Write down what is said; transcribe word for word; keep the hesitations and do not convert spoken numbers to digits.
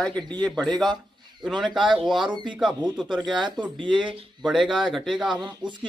है कि डीए बढ़ेगा। उन्होंने कहा है ओआरओपी का भूत उतर गया है तो डीए बढ़ेगा या घटेगा, हम उसकी।